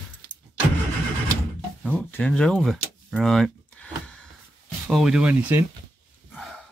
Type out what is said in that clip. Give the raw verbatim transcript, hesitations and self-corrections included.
Oh, it turns over. Right. Before we do anything,